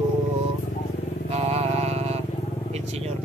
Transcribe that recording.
Insinyur.